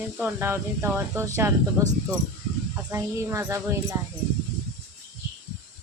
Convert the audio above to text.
तोंडावर तेव्हा तो शांत बसतो. असाही माझा बैल आहे.